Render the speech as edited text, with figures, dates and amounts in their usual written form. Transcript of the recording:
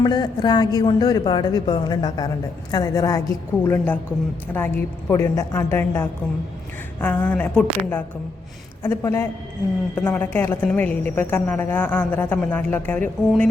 നമ്മൾ റാഗി കൊണ്ട് ഒരുപാട് വിഭവങ്ങൾ ഉണ്ടാക്കാറുണ്ട്. അതായത് റാഗി കൂളുണ്ടാക്കും, റാഗി പൊടി കൊണ്ട് അട ഉണ്ടാക്കും, അങ്ങനെ പുട്ടുണ്ടാക്കും. അതുപോലെ ഇപ്പം നമ്മുടെ കേരളത്തിന് വെളിയിൽ ഇപ്പോൾ കർണാടക, ആന്ധ്ര, തമിഴ്നാട്ടിലൊക്കെ അവർ ഊണിന്.